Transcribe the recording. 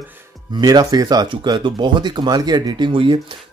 मेरा फेस आ चुका है। तो बहुत ही कमाल की एडिटिंग हुई है।